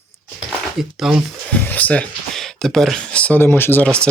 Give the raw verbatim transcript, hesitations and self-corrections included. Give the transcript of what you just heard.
І там все. Тепер садимо зараз це.